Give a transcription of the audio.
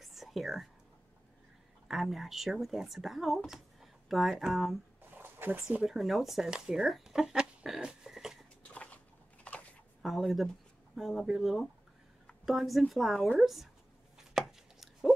Here. I'm not sure what that's about, but let's see what her note says here. Oh, look at the, I love your little bugs and flowers. Oh,